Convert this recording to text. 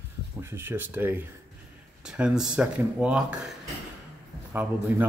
which is just a 10-second walk, probably not.